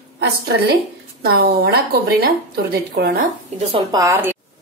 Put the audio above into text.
ಅಷ್ಟರಲ್ಲಿ ನಾವು ಒಣ ಕೊಬ್ಬರಿನ ತುರಿದಿಟ್ಕೊಳ್ಳೋಣ. ಇದು ಸ್ವಲ್ಪ ಆರ್ಲಿ.